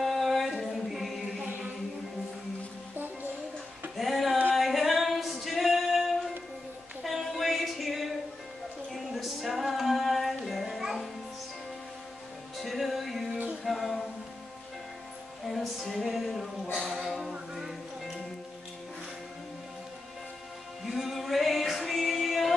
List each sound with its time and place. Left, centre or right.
0.0 s a capella: centre
3.9 s a sound: centre
4.6 s music: centre
7.0 s a sound: centre
8.9 s music: centre
12.5 s music: centre
15.4 s music: centre
16.7 s a sound: centre
17.3 s music: centre
20.8 s music: centre